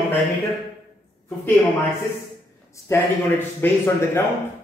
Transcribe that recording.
Diameter, 50 mm axis, standing on its base on the ground.